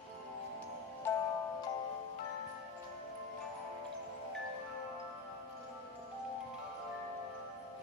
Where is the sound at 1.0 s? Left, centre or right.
Left.